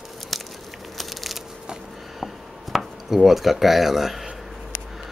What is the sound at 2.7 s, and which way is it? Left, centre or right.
Speech, centre.